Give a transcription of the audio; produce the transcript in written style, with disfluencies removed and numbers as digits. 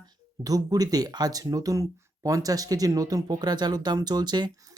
ধূপগুড়িতে আজ নতুন 50 কেজির নতুন পোখরাজ আলুর দাম চলছে।